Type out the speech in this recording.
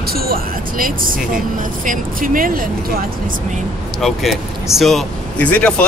Two athletes from female and two athletes male. Okay. So is it your first